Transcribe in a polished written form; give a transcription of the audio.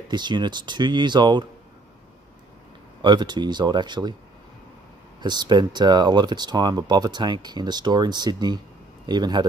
This unit's 2 years old, over 2 years old actually. Has spent a lot of its time above a tank in a store in Sydney. Even had a